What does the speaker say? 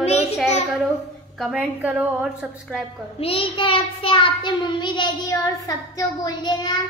Share करो, comment करो और सब्सक्राइब करो। मेरी तरफ से आपके मम्मी डैडी और सबको बोल देना।